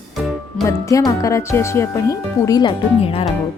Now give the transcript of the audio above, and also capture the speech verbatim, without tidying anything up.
मध्यम आकाराची अशी आपण ही पुरी लाटून घेणार आहोत.